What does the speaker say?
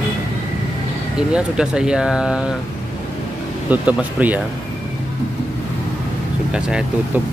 Ini yang sudah saya tutup Mas Bro ya. Sudah saya tutup.